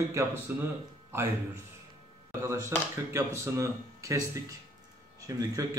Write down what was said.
Kök yapısını ayırıyoruz. Arkadaşlar kök yapısını kestik. Şimdi kök